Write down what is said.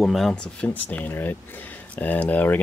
Amounts of Fint stain, right? And we're